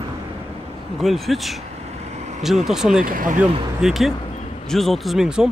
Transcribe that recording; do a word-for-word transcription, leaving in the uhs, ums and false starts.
Гольф үч, жылы токсон эки, объем эки, жүз отуз миң сом.